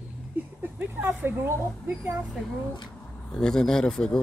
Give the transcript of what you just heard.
We can't figure out. We can't figure out. They didn't have to figure.